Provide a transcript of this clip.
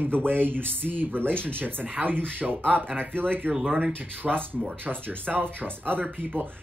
The way you see relationships and how you show up. And I feel like you're learning to trust more, trust yourself, trust other people.